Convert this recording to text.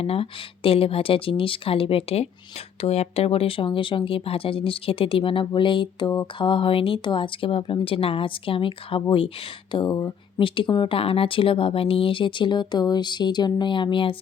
না তেলে ভাজা জিনিস খালি পেটে। তো একটার পরে সঙ্গে সঙ্গে ভাজা জিনিস খেতে দিবে না বলেই তো খাওয়া হয়নি। তো আজকে ভাবলাম যে না, আজকে আমি খাবোই। তো মিষ্টি কুমড়োটা আনা ছিল, বাবা নিয়ে এসেছিলো, তো সেই জন্যই আমি আজ।